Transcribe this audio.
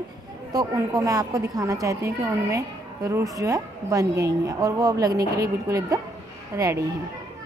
तो उनको मैं आपको दिखाना चाहती हूँ कि उनमें रूट्स जो है बन गई हैं और वो अब लगने के लिए बिल्कुल एकदम रेडी हैं।